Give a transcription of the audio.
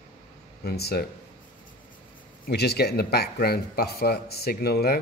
And so we're just getting the background buffer signal now.